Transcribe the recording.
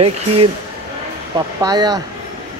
Khi papaya.